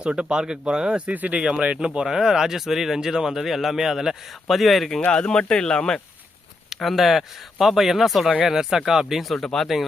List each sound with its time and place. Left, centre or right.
0.0 s speech: right
2.0 s speech: centre
5.1 s speech: left
6.8 s speech: centre
9.4 s speech: centre